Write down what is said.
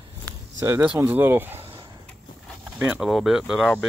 So this one's a little bent a little bit, but I'll